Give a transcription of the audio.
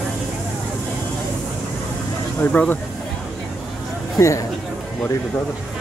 Hey, brother. Yeah, whatever, brother.